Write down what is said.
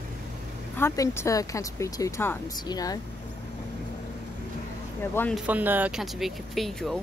I've been to Canterbury 2 times, you know. Yeah, one from the Canterbury Cathedral.